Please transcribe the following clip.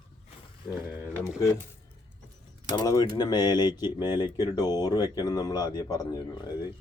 നമുക്ക് നമ്മളെ വീടിന്റെ മേലേക്ക് ഒരു ഡോറ് വെക്കണം നമ്മൾ ആദ്യം പറഞ്ഞിരുന്നു. അതായത്